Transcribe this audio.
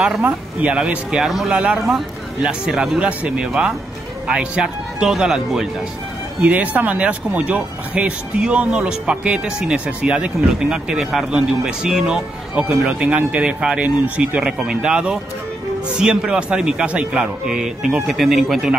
Alarma, y a la vez que armo la alarma, la cerradura se me va a echar todas las vueltas. Y de esta manera es como yo gestiono los paquetes sin necesidad de que me lo tengan que dejar donde un vecino o que me lo tengan que dejar en un sitio recomendado. Siempre va a estar en mi casa y claro, tengo que tener en cuenta una